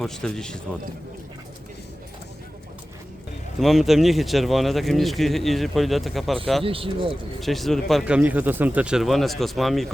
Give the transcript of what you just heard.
Po 40 zł. Tu mamy te mnichy czerwone, takie mniszki i po ile taka parka? 30 zł. 30 zł parka mnichów to są te czerwone z kosmami.